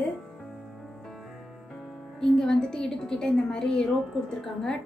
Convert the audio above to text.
இங்கே வந்துட்டு இடுப்புக்கிட்ட இந்த மாதிரி ரோப் கொடுத்துருக்காங்க.